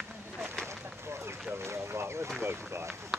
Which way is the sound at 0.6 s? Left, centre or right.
Right.